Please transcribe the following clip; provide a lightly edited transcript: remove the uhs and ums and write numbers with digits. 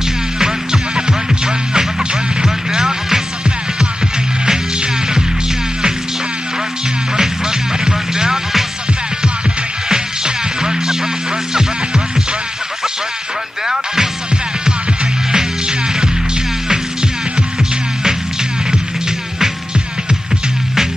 Run down. Run down. Run, run, run, run, run down.